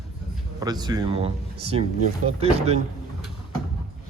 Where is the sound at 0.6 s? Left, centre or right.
Centre.